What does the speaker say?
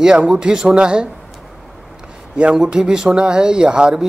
ये अंगूठी सोना है, ये अंगूठी भी सोना है, ये हार भी।